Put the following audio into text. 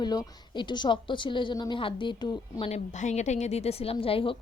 হলো একটু শক্ত ছিল, এই জন্য আমি হাত দিয়ে একটু মানে ভেঙে ঠেঙে দিতেছিলাম। যাই হোক।